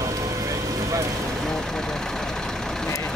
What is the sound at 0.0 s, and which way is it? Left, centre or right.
Vehicle, right.